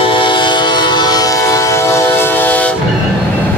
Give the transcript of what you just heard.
(no speech)